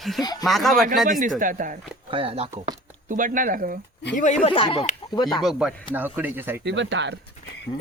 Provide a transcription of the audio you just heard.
माका बटना दिसतो. पण दिसतात तार. खया दाखव. तू बटना दाखव. ही बघ, ही बघ तार. ही बघ, ही बघ बटना हकडेच्या साईड. ती बघ तार.